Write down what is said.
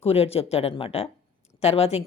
కూరేడు చెప్తాడనమాట. తర్వాత.